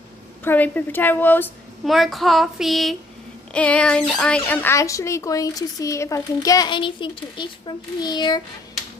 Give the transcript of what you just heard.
Probably paper towels, more coffee, and I am actually going to see if I can get anything to eat from here.